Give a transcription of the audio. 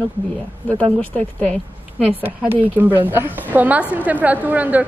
Nuk bie. Do ta ngushtoj këtej. Nëse, hajde ikim brenda. Po masim temperaturën.